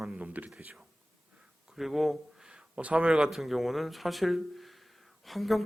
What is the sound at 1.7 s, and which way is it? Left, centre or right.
Speech, centre.